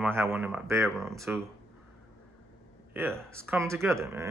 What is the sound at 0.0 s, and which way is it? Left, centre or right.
Speech, centre.